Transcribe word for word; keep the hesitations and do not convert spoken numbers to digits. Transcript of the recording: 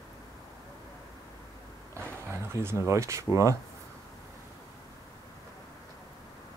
Eine riesen Leuchtspur.